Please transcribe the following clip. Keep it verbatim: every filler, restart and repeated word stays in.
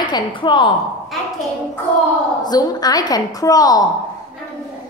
Can crawl. I can crawl. Dũng, I can crawl.